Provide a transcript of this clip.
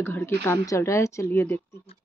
घर की काम चल रहा है, चलिए देखते हैं।